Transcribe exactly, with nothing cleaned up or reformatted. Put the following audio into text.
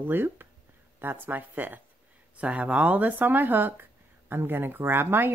Loop. That's my fifth. So I have all this on my hook. I'm gonna grab my